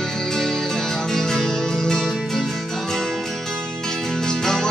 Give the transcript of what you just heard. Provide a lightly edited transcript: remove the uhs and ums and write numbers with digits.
Out of the storm. There's no